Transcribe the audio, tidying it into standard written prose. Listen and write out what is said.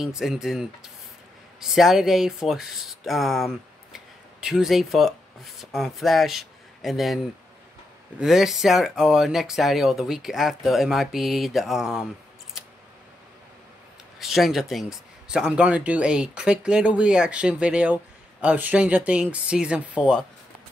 And then Saturday for Tuesday for Flash, and then this Saturday or next Saturday or the week after, it might be the Stranger Things. So I'm gonna do a quick little reaction video of Stranger Things Season 4.